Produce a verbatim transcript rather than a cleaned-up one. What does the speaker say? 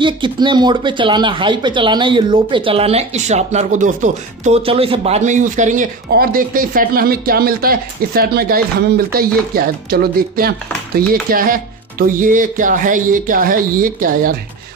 ये कितने मोड पे चलाना है, हाई पे चलाना है या लो पे चलाना है इस शार्पनर को दोस्तों। तो चलो इसे बाद में यूज़ करेंगे और देखते हैं इस सेट में हमें क्या मिलता है। इस सेट में गाइस हमें मिलता है ये क्या है, चलो देखते हैं। तो ये क्या है, तो ये क्या है, ये क्या है, ये क्या है यार।